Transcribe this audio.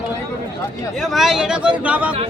এ ভাই, এটা করে ডাবা।